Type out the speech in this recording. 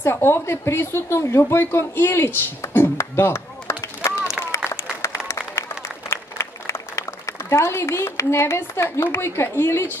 Sa ovde prisutnom Ljubojkom Ilić? Da. Da li vi, nevesta Ljubojka Ilić,